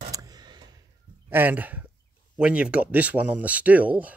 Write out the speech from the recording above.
And when you've got this one on the still,